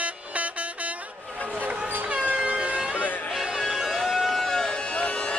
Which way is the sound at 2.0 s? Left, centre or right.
Right.